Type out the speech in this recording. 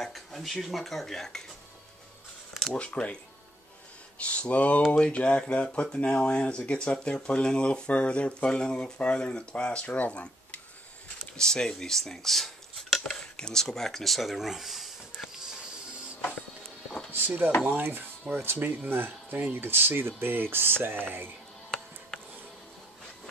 I'm just using my car jack. Works great. Slowly jack it up, put the nail in. As it gets up there, put it in a little further, put it in a little farther, and the plaster over them. You save these things. Again, let's go back in this other room. See that line where it's meeting the thing? You can see the big sag.